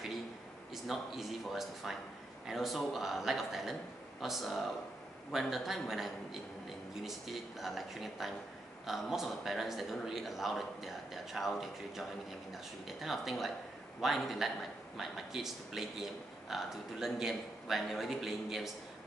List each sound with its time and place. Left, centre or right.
0.8 s speech: centre